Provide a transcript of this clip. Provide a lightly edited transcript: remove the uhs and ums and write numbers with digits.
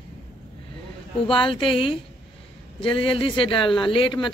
उबालते ही जल्दी जल्दी से डालना, लेट मत।